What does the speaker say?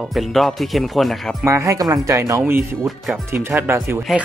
เป็นรอบที่เข้มข้นนะครับมาให้กำลังใจน้องวินิซิอุสกับทีมชาติบราซิลให้